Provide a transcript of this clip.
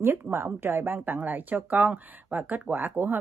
nhất mà ông trời ban tặng lại cho con. Và kết quả của hôm.